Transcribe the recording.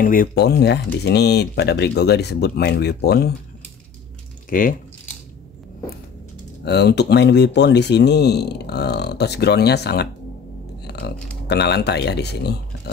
Weapon ya, di sini pada Brick Goga disebut main weapon. Oke. Untuk main weapon di sini touch groundnya sangat kena lantai ya di sini.